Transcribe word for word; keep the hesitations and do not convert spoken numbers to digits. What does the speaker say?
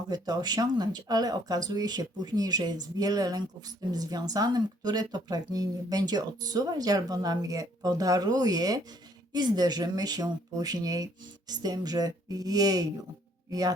Mogę to osiągnąć, ale okazuje się później, że jest wiele lęków z tym związanym, które to pragnienie będzie odsuwać albo nam je podaruje i zderzymy się później z tym, że jeju, ja